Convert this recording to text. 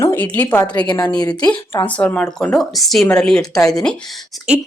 ಇಡ್ಲಿ ಪಾತ್ರೆಗೆ ನಾನು ಈ ರೀತಿ ಟ್ರಾನ್ಸ್ಫರ್ ಮಾಡಿಕೊಂಡು ಸ್ಟೀಮರಲ್ಲಿ ಇಡ್ತಾ ಇದ್ದೀನಿ.